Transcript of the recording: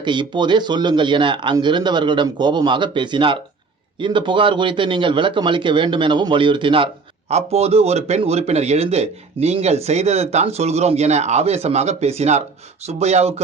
இப்போதே சொல்லுங்கள் என அங்கிருந்தவர்களிடம் கோபமாக பேசினார். இந்த புகார் குறித்து நீங்கள் விளக்கம் அளிக்க வேண்டும் எனவும் வலியுறுத்தினார். அப்போது ஒரு பெண் உறுப்பினர் எழுந்து, நீங்கள் செய்ததைத்தான் சொல்கிறோம் என ஆவேசமாக பேசினார். சுப்பையாவுக்கு.